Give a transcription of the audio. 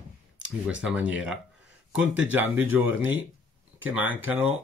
In questa maniera, conteggiando i giorni che mancano.